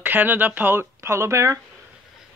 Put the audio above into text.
Canada polar bear.